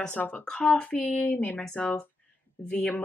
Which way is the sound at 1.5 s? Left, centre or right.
Centre.